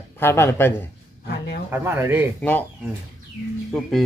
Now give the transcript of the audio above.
ผ่านมาแล้วไปนี่ ผ่านแล้ว ผ่านมาเลยดิ เนาะ ทุกปี